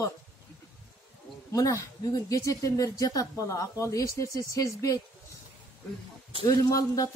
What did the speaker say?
Мына бүгүн кечээден бери жатат бала, акыбалы эч нерсе сезбейт, өлүм алдында.